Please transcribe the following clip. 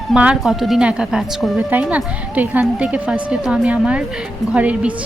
মা আর কতদিন একা কাজ করবে, তাই না? তো এখান থেকে ফার্স্টে তো আমি আমার ঘরের।